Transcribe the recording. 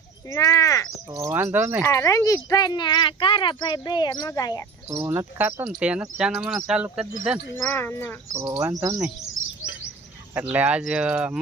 ના. તો વાંધો નહીં. આ રંજીતભાઈ ને આ કારાભાઈ બે મગાયા હતા. તું નથી ખાતો ને તે નથી ચાના મણા ચાલુ કરી દીધા ને? ના ના. તો વાંધો નહીં. એટલે આજ.